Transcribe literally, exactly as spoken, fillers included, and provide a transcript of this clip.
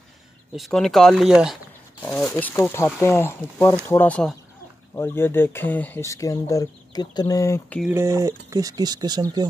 इसको निकाल लिया है और इसको उठाते हैं ऊपर थोड़ा सा। और ये देखें इसके अंदर कितने कीड़े किस किस किस्म के।